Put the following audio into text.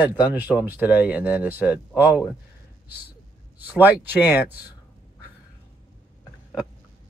Thunderstorms today, and then it said, oh, slight chance.